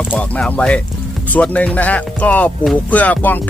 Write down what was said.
กอกน้ำไว้ ส่วนหนึ่งนะฮะก็ปลูกเพื่อป้อง